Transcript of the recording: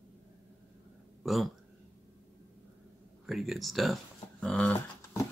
Boom. Pretty good stuff.